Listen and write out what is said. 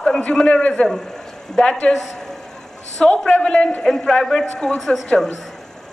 Consumerism that is so prevalent in private school systems.